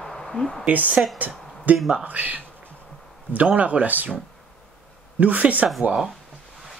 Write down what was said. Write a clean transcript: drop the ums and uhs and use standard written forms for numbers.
Et cette démarche dans la relation nous fait savoir.